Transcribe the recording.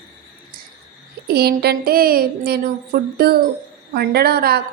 ఏంటంటే నేను ఫుడ్డు వండడం.